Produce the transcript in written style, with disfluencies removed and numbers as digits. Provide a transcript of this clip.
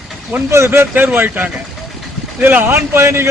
9 பேர் தேர்வாயிட்டாங்க. இதுல ஆண் பயணிகள்.